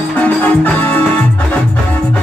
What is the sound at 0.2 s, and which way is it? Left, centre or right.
Music, centre.